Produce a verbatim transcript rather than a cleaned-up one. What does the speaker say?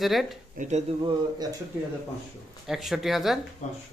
Rate? এটা দেবো একষট্টি হাজার পাঁচশো। একষট্টি হাজার পাঁচশো।